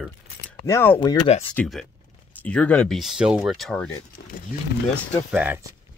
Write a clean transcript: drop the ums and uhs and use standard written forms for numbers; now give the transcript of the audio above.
Now, when you're that stupid, you're going to be so retarded. You missed the fact.